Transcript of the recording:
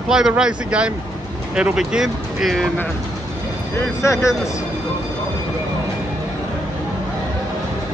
Play the racing game. It'll begin in a few seconds.